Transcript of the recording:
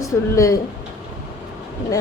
சொல்லு.